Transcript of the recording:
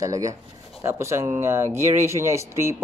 Talaga. Tapos ang gear ratio niya is 3.